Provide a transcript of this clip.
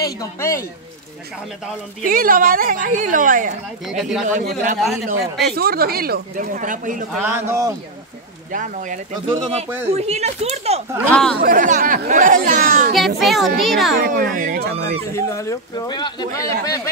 Don Pey. Gilo, va, dejen a Gilo, vaya. Es zurdo, Gilo. Ah, no. Ya no, ya le tengo. Los zurdos no pueden. Uy, Gilo es zurdo. Ah. Qué feo tira. Con la derecha, no dice.